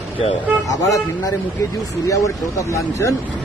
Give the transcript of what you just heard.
क्या बात. आभाळात हिंडणारे मुके जीव सूर्यावर ठेवतात लांछन.